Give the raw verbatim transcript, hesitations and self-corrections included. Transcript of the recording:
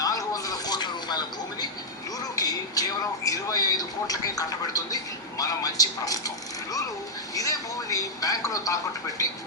నాలుగు వందల కోట్ల రూపాయల భూమిని లూలుకి కేవలం ఇరవై ఐదు కోట్లకే కట్టబెడుతుంది మన మంచి ప్రభుత్వం. లూలు ఇదే భూమిని బ్యాంకులో తాకట్టు పెట్టి.